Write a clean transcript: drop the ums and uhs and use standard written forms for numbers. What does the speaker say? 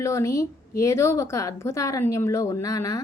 లోని ఏదో ఒక అద్భుతారణ్యంలో ఉన్నానా?